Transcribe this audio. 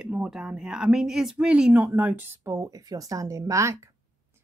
More down here. I mean, it's really not noticeable if you're standing back.